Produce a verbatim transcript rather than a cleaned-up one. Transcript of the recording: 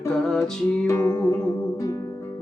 까지.